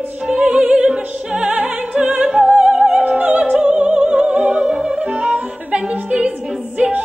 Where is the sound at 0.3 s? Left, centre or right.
Right.